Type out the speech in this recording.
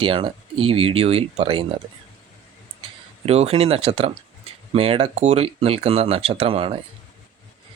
ാണ് ഈ വീഡിയോയിൽ പറയുന്നത്. രോഹിണി നക്ഷത്രം മേടക്കൂറിൽ നിൽക്കുന്ന നക്ഷത്രമാണ്.